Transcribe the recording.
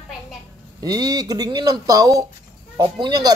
Pendek. Ih, kedinginan tahu. Opungnya nggak.